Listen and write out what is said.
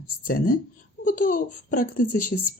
sceny, bo to w praktyce się